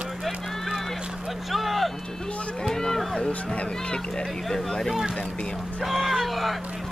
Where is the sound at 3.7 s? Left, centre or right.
Left.